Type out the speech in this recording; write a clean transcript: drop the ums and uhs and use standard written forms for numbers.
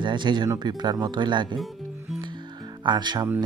যায়, সেই জন্য পিঁপড়ার মতোই লাগে। আর সামনে।